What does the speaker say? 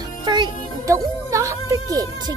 Do not forget to